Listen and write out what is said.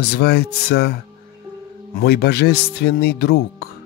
Называется «Мой божественный друг».